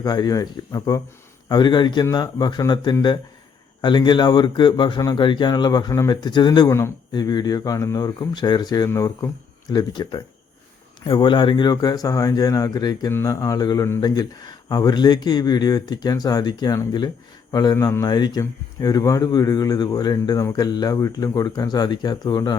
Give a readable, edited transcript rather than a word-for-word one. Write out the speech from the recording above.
കാര്യമായിരിക്കും. അപ്പോൾ അവർ കഴിക്കുന്ന ഭക്ഷണത്തിന്റെ അല്ലെങ്കിൽ അവർക്ക് ഭക്ഷണം കഴിക്കാനുള്ള ഭക്ഷണം എത്തിച്ചതിന്റെ ഗുണം ഈ വീഡിയോ കാണുന്നവർക്കും ഷെയർ ചെയ്യുന്നവർക്കും ലഭിക്കട്ടെ. അതുപോലെ ആരെങ്കിലുമൊക്കെ സഹായം ചെയ്യാൻ ആഗ്രഹിക്കുന്ന ആളുകളുണ്ടെങ്കിൽ അവരിലേക്ക് ഈ വീഡിയോ എത്തിക്കാൻ സാധിക്കുകയാണെങ്കിൽ വളരെ നന്നായിരിക്കും. ഒരുപാട് വീടുകൾ ഇതുപോലെ ഉണ്ട്. നമുക്ക് എല്ലാ വീട്ടിലും കൊടുക്കാൻ സാധിക്കാത്തതുകൊണ്ടാണ്.